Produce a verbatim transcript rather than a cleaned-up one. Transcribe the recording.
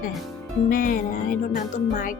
คุณแม่นะให้รดน้ำต้นไม้